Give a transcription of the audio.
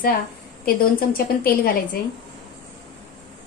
ते 2 चमचे आपण तेल घालायचे.